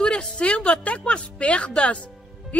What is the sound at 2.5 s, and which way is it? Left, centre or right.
Music, left.